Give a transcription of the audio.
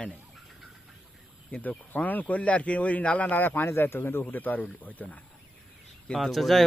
কিন্তু খনন করলে আর কি ওই নালা নালা পানি যাইতো, কিন্তু উপরে তো আর হইতো না। কিন্তু আচ্ছা, যাই।